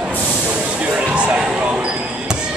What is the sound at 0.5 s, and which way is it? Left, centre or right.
Basketball bounce, right.